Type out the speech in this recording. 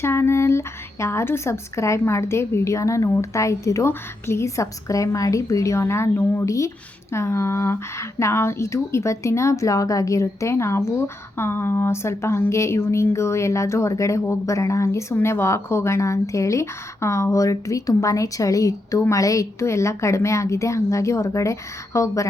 Channel. ಯಾರು subscribe ಮಾಡದೆ ವಿಡಿಯೋನ ನೋಡ್ತಾ ಇದ್ದೀರೋ, ಪ್ಲೀಸ್ ಸಬ್ಸ್ಕ್ರೈಬ್ ಮಾಡಿ ವಿಡಿಯೋನ ನೋಡಿ. ಇದು ಇವತ್ತಿನ ವ್ಲಾಗ್ ಆಗಿರುತ್ತೆ. ನಾವು ಸ್ವಲ್ಪ ಹಾಗೆ ಈವ್ನಿಂಗು ಎಲ್ಲಾದರೂ ಹೊರಗಡೆ ಹೋಗಿ ಬರೋಣ, ಹಾಗೆ ಸುಮ್ಮನೆ ವಾಕ್ ಹೋಗೋಣ ಅಂಥೇಳಿ ಹೊರಟ್ವಿ. ತುಂಬಾ ಚಳಿ ಇತ್ತು, ಮಳೆ ಇತ್ತು, ಎಲ್ಲ ಕಡಿಮೆ ಆಗಿದೆ. ಹಾಗಾಗಿ ಹೊರಗಡೆ ಹೋಗಿ ಬರೋಣ.